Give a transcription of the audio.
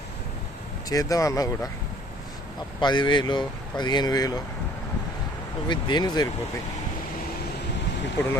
చేద్దాం అన్నా కూడా ఆ 10,000 15,000 అవి దేనికి సరిపోతాయి ఇప్పుడున్న.